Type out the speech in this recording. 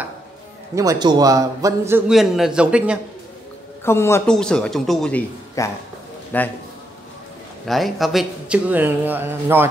Nhưng mà chùa vẫn giữ nguyên dấu tích nhá, không tu sửa trùng tu gì cả. Đây. Đấy, các vết chữ nho.